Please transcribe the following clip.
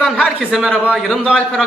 Herkese merhaba. Yanımda Alper.